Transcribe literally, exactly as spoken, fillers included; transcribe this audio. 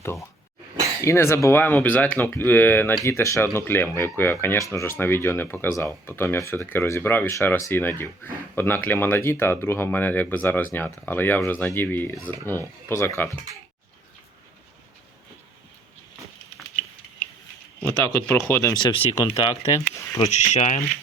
І не забуваємо обов'язково надіти ще одну клему, яку я, звісно ж, на відео не показав. Потім я все-таки розібрав і ще раз її надів. Одна клема надіта, а друга в мене якби зараз знята. Але я вже надів її, ну, поза кадром. Отак от проходимося всі контакти, прочищаємо.